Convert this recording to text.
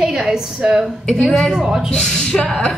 Hey guys, so if you guys for watching. Shut up.